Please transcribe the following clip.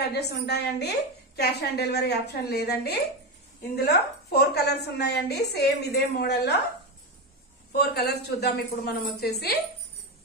Charges ఉంటాయండి. Cash on delivery option లేదండి. ఇందులో 4 కలర్స్ ఉన్నాయండి. సేమ్ ఇదే మోడల్లో 4 కలర్స్ చూద్దాం ఇప్పుడు మనం వచ్చేసి.